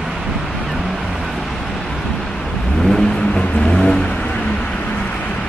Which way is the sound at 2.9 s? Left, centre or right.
Centre.